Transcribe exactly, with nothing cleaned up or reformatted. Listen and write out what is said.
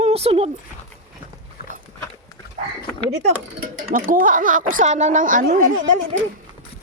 Sunod. Dito. Magkuha nga ako sana ng ano eh. Dali, dali, dali.